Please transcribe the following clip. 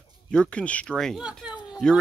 You're constrained. You're